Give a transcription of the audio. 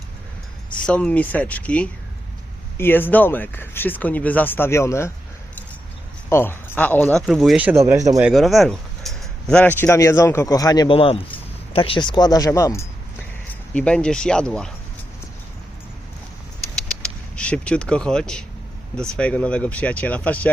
Są miseczki i jest domek. Wszystko niby zastawione. O, a ona próbuje się dobrać do mojego roweru. Zaraz ci dam jedzonko, kochanie, bo mam. Tak się składa, że mam. I będziesz jadła. Szybciutko chodź do swojego nowego przyjaciela. Patrzcie,